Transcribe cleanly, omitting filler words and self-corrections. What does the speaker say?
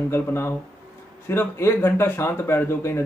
संकल्प ना हो, सिर्फ 1 घंटा शांत बैठ जाओ कहीं।